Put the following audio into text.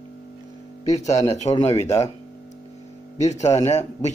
Bir tane tornavida, bir tane bıçak.